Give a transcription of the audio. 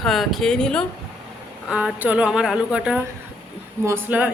খেয়ে নিল। আর চলো আমার আলু কাটা মশলা।